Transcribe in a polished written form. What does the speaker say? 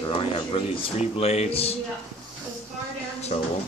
I only have really three blades, so it won't